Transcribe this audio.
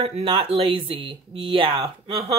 Not lazy. Yeah.